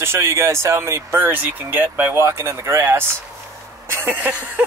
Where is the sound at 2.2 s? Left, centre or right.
Right.